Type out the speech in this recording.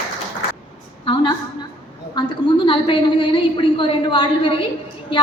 అవునా? అంతకుముందు 48 అయినా ఇప్పుడు ఇంకో 2 వార్డులు పెరిగి.